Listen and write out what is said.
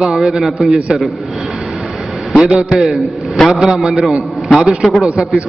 ఆవేదన వ్యక్తం చేశారు. ఏదైతే ప్రార్థనా మందిరం నా దృష్టిలో కూడా ఒకసారి.